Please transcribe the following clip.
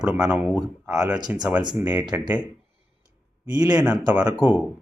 ఇప్పుడు మనం ఆలోచించవలసింది ఏంటంటే, వీలైనంత వరకు.